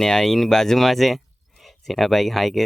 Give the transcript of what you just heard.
ને આ એની બાજુમાં છે સીનાભાઈ હાય કે.